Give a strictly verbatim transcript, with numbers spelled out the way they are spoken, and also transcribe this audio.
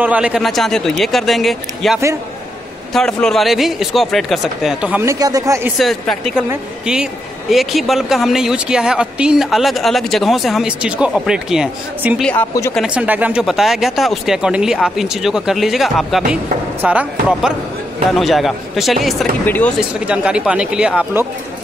वाले करना चाहते हैं तो ये कर देंगे, या फिर थर्ड फ्लोर वाले भी इसको ऑपरेट कर सकते हैं। तो हमने क्या देखा इस प्रैक्टिकल में कि एक ही बल्ब का हमने यूज किया है और तीन अलग अलग जगहों से हम इस चीज़ को ऑपरेट किए हैं। सिंपली आपको जो कनेक्शन डायग्राम जो बताया गया था उसके अकॉर्डिंगली आप इन चीज़ों को कर लीजिएगा, आपका भी सारा प्रॉपर डन हो जाएगा। तो चलिए, इस तरह की वीडियोस, इस तरह की जानकारी पाने के लिए आप लोग।